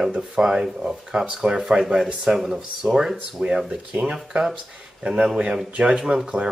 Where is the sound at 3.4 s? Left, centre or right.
Centre.